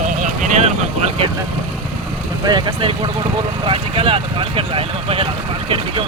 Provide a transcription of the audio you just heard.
मी नाही येणार मग पालखेडला. पण भैया कसं तरी गोड गोड बोलून राजी केला आता पालखेड जायला. मग भैयाला आता पालखेड बी घेऊन.